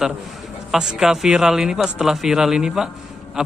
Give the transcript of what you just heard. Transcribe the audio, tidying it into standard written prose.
Pasca viral ini Pak, setelah viral ini Pak,